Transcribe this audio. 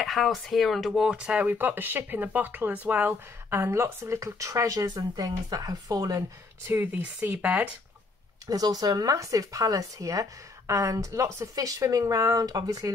House here underwater. We've got the ship in the bottle as well, and lots of little treasures and things that have fallen to the seabed. There's also a massive palace here and lots of fish swimming round, obviously.